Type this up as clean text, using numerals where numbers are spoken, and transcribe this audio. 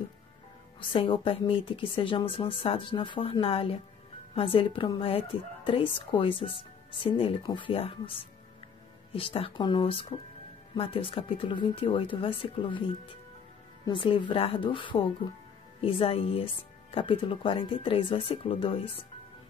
O Senhor permite que sejamos lançados na fornalha, mas Ele promete três coisas se nele confiarmos. Estar conosco, Mateus capítulo 28, versículo 20. Nos livrar do fogo, Isaías capítulo 43, versículo 2.